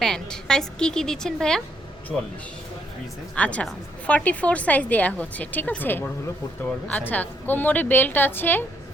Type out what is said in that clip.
Pant size কি কি দিচ্ছেন ভাইয়া? 44 free size. আচ্ছা, 44 সাইজ দেয়া হচ্ছে, ঠিক আছে। বড় হলেও পড়তে পারবে। আচ্ছা, কোমরে বেল্ট আছে।